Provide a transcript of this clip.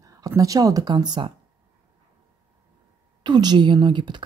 От начала до конца. Тут же ее ноги